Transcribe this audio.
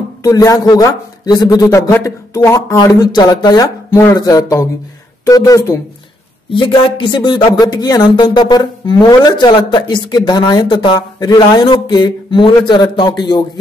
तुल्यांक होगा, जैसे विद्युत अपघट, तो वहां आणविक चालकता या मोलर चालकता होगी। तो दोस्तों ये क्या है, किसी विद्युत अपघट्य की अनंतता पर मोलर चालकता इसके धनायन तथा ऋणायनों के मोलर चालकताओं के योग।